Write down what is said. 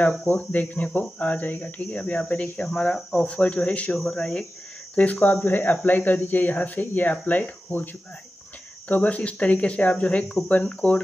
आपको देखने को आ जाएगा, ठीक है। अब यहाँ पे देखिए हमारा ऑफर जो है शो हो रहा है एक, तो इसको आप जो है अप्लाई कर दीजिए, यहाँ से ये अप्लाइड हो चुका है। तो बस इस तरीके से आप जो है कूपन कोड।